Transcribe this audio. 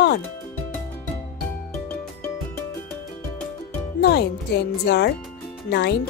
1. 9 tens are 9.